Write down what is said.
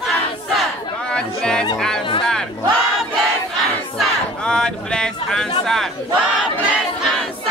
God bless Ansar. God bless Ansar. God bless Ansar.